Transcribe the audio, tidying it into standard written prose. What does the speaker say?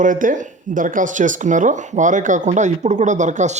ఎవరైతే దరఖాస్తు చేసుకున్నారో వారే కాకుండా ఇప్పుడు కూడా దరఖాస్తు.